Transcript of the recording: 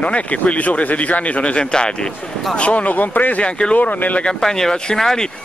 Non è che quelli sopra i 16 anni sono esentati, sono compresi anche loro nelle campagne vaccinali.